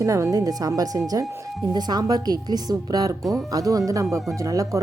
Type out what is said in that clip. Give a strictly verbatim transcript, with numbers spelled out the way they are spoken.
நான் வந்து இந்த சாம்பார் செஞ்சேன். இந்த சாம்பாருக்கு இட்லி சூப்பராக இருக்கும். அதுவும் வந்து நம்ம கொஞ்சம் நல்லா.